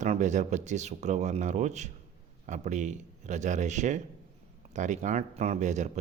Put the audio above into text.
3/2025 શુક્રવારના રોજ આપણી રજા રહેશે. તારીખ 8/3/2025.